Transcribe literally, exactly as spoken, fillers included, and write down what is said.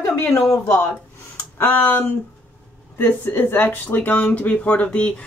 Gonna be a normal vlog. Um, this is actually going to be part of the